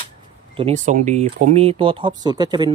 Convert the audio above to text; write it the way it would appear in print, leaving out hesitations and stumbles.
ตัวนี้ทรงดี ผมมีตัวท็อปสุดก็จะเป็น